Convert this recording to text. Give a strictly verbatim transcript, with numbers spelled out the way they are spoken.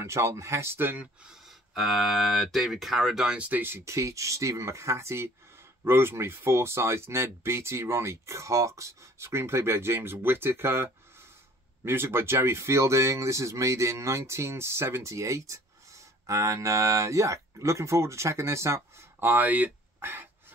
And Charlton Heston, uh, David Carradine, Stacy Keach, Stephen McHattie, Rosemary Forsyth, Ned Beatty, Ronny Cox. Screenplay by James Whitaker. Music by Jerry Fielding. This is made in nineteen seventy-eight. And uh, yeah, looking forward to checking this out. I...